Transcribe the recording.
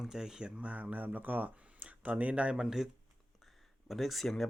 ใจเขียนมากนะครับ แล้วก็ตอนนี้ได้บันทึกเสียงเรียบ